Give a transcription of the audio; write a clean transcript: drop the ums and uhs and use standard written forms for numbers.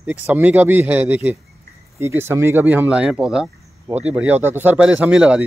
एक सम्मी का भी है, देखिए एक सम्मी का भी हम लाए हैं पौधा, बहुत ही बढ़िया होता है। तो सर पहले सम्मी लगा दीजिए।